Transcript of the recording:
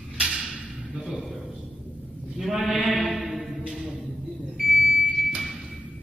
Готов. Внимание!